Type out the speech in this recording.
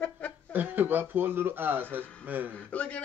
My poor little eyes has man. Look at